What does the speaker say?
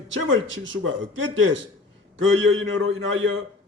점을 칠 수가 없게 되었습니다. 그 여인으로 인하여.